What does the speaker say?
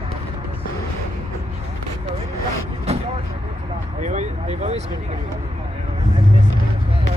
They've always been pretty. I've missed things before.